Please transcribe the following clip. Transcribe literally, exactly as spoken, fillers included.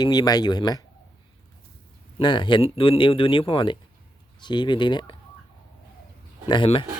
ยังมีใบอยู่เห็นไหม นั่นเห็นดูนิ้วดูนิ้วพ่อเนี่ย ชี้ไปทีเนี้ย นะเห็นไหม